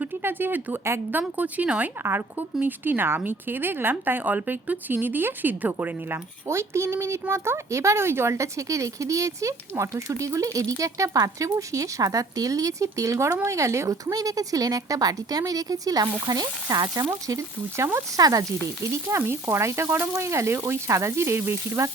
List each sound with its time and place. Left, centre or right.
0.2 s a woman's voice: right
1.4 s a woman's voice: right
6.5 s speech: right
16.3 s frying: right
17.2 s speech: right
19.0 s frying: right
20.1 s speech: right
20.7 s frying: right